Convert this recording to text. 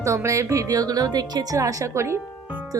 তোমরা এই ভিডিওগুলোও দেখেছো আশা করি। তো।